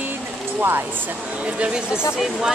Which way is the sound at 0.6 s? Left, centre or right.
Right.